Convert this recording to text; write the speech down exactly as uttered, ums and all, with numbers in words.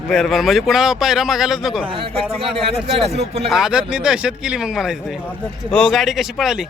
बरं बरं, म्हणजे कुणाला पायरा मागायलाच नको. आदतनी दहशत केली मग म्हणायचं ते. हो, गाडी कशी पळाली?